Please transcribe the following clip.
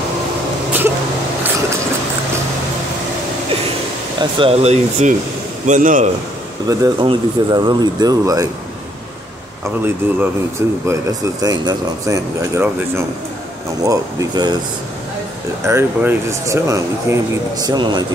I said I love you too. But no, but that's only because I really do, like, I really do love him too. But that's the thing. That's what I'm saying. We gotta get off this joint and walk because everybody just chilling. We can't be chilling like this.